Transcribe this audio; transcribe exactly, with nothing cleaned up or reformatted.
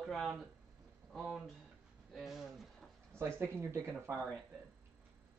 Around, owned, and It's like sticking your dick in a fire ant bed.